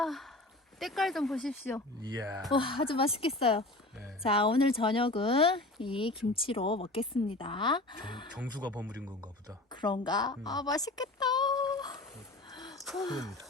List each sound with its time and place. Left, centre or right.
0.0 s speech: centre
2.0 s speech: centre
2.5 s speech: centre
8.4 s speech: centre
9.8 s speech: centre
12.5 s gasp: centre
13.0 s speech: centre